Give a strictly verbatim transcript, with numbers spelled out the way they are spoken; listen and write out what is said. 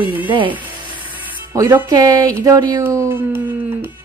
있는데 어, 이렇게 이더리움.